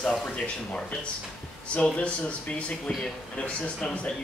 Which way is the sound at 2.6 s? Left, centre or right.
Left.